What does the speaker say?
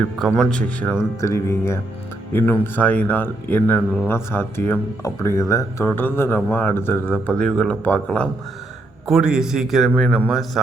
Comment செக்ஷனில் வந்து தெரிவிங்க. இன்னும் சாயினால் என்னென்னலாம் சாத்தியம் அப்படிங்கிறத தொடர்ந்து நம்ம அடுத்தடுத்த பதிவுகளை பார்க்கலாம். கூடிய சீக்கிரமே நம்ம.